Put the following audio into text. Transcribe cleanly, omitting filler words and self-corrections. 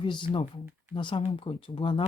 Znowu, na samym końcu. Była na